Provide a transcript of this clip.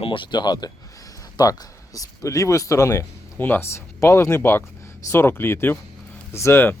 Може тягати. Так, з лівої сторони у нас паливний бак 40 літрів з